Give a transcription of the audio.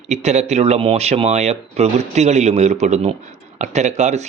ഇത്തരത്തിലുള്ള മോശമായ പ്രവൃത്തികളിലും ഏർപ്പെടുന്നു. അത്തരക്കാർ.